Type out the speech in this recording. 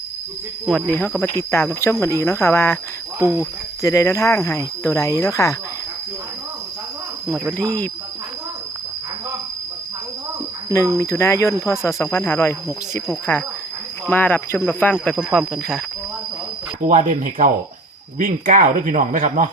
งวดนี้เขาก็มาติดตามรับชมกันอีกเนาะค่ะว่า ปูจะได้แนวทางให้ตัวใดเนาะค่ะ งวดวันที่ 1 มิถุนายนพศ2566 ค่ะ มารับชมรับฟังไปพร้อมๆกันค่ะ ปูว่าเด่นให้เก้าวิ่งเก้าด้วยพี่น้องนะครับเนาะ